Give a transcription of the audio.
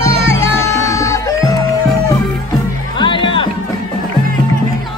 Haya.